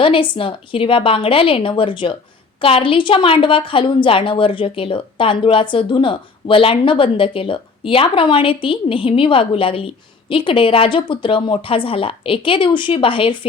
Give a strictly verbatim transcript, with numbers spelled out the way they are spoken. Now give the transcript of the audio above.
नेसणं, हिरव्या बांगड्या लेणं वर्ज्य, कारलीच्या मांडवा खालून जाणं वर्ज्य केलं, तांदुळाचं धुणं वलांडणं बंद केलं. याप्रमाणे ती नेहमी वागू लागली. इकडे राजपुत्र मोठा झाला. एके दिवशी बाहेर.